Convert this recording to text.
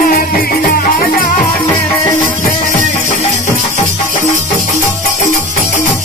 राजा तेरे।